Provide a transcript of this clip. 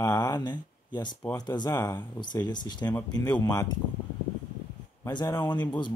A ar, né? E as portas a ar, ou seja, sistema pneumático. Mas era ônibus.